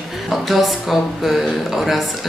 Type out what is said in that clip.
Otoskop oraz